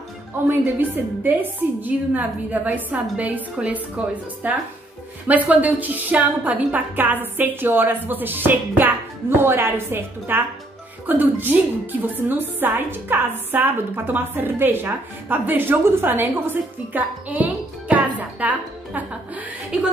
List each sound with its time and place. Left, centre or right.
0.5 s a woman's voice: right
9.4 s a woman's voice: right
19.7 s speech: centre